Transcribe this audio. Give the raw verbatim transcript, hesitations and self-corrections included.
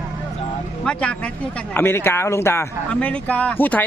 มาจากไหนที่จากไหน อเมริกาครับหลวงตา อเมริกา พูดไทย